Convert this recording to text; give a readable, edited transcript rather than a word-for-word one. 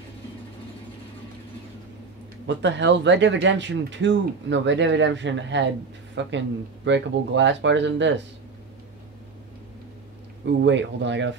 What the hell? Red Dead Redemption 2... No, Red Dead Redemption had fucking breakable glass. Why doesn't this? Ooh, wait, hold on. I got to